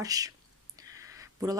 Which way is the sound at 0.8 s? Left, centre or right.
Centre.